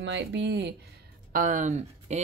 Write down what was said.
Might be